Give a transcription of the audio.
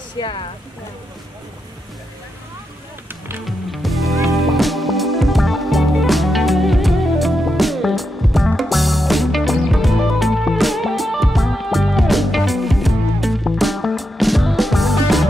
Yeah.